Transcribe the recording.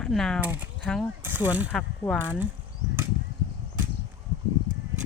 นาว ทั้งสวนผักหวาน